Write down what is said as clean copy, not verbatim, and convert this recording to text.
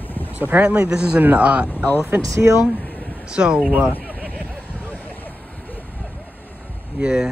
So apparently this is an elephant seal. So, yeah.